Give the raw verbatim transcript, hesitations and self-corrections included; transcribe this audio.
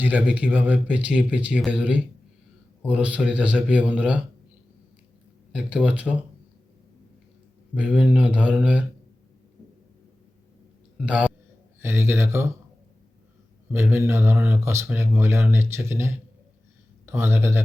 জিলাপি কীভাবে পেঁচিয়ে পেঁচিয়ে ধরি ওরস চলিতেছে। প্রিয় বন্ধুরা, দেখতে পাচ্ছ বিভিন্ন ধরনের দা। এদিকে দেখো, বিভিন্ন ধরনের কসমেটিক মহিলারা নিচ্ছে কিনে, তোমাদেরকে।